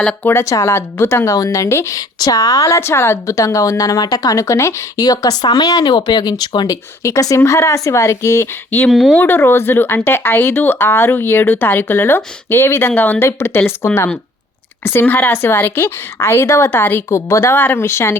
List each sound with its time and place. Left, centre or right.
0.2 s speech: left
0.4 s speech: left
2.0 s speech: left
2.6 s speech: left
3.3 s speech: left
4.9 s speech: left
7.0 s speech: left
8.9 s speech: centre
9.1 s speech: left
13.1 s speech: left
15.0 s speech: left
17.1 s speech: left
17.5 s speech: left